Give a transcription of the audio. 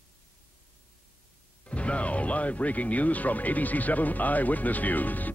Now, live breaking news from ABC 7 Eyewitness News.